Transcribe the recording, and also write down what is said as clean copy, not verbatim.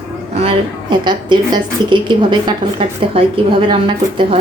আমার এক আত্মীয়ের কাছ থেকে কীভাবে কাঁঠাল কাটতে হয়, কীভাবে রান্না করতে হয়।